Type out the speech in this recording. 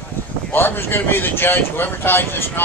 Barbara's going to be the judge. Whoever ties this knot.